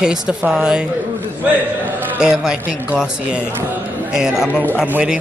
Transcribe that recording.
Casetify, and I think Glossier. And I'm waiting.